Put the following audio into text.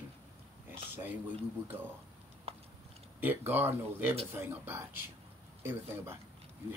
That same way we with God. God knows everything about you. Everything about you.